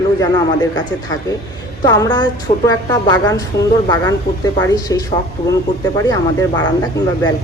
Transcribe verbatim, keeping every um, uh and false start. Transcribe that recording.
যেন আমাদের কাছে থাকে। তো আমরা ছোট একটা বাগান, সুন্দর বাগান করতে পারি, সেই শখ পূরণ করতে পারি আমাদের বারান্দা কিংবা ব্যালকনি।